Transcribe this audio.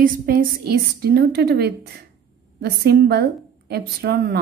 Free space is denoted with the symbol epsilon.